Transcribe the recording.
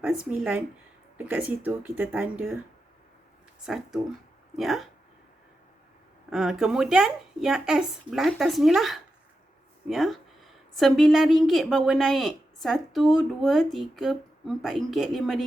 8, 9. Dekat situ kita tanda 1. Ya. Kemudian yang S belah atas ni lah. Ya. RM9 baru naik. 1, 2, 3, 4 ringgit, 5.